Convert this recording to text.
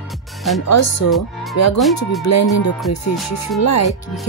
And also, we are going to be blending the crayfish. If you like, you